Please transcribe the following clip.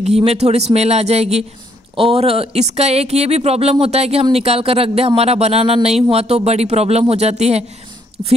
घी में थोड़ी स्मेल आ जाएगी। और इसका एक ये भी प्रॉब्लम होता है कि हम निकाल कर रख दें, हमारा बनाना नहीं हुआ तो बड़ी प्रॉब्लम हो जाती है। फिर।